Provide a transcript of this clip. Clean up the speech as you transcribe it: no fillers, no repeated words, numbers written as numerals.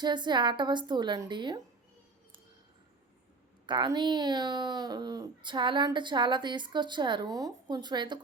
వచ్చేసి ఆట వస్తువులండి. కానీ చాలా అంటే చాలా తీసుకొచ్చారు. కొంచెం అయితే.